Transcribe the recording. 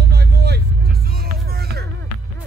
My voice, just a little further.